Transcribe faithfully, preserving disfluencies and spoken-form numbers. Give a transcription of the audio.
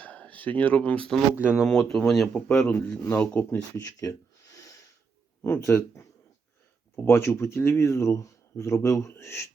Сьогодні робимо станок для намотування паперу на окопні свічки. Ну, це побачив по телевізору, зробив.